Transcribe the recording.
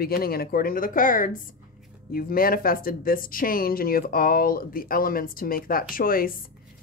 Beginning, and according to the cards, you've manifested this change and you have all the elements to make that choice.